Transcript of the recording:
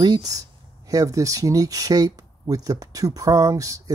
Leats have this unique shape with the two prongs.